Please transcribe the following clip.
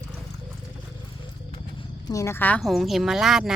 นี่นะคะ หงส์เหมราชนะ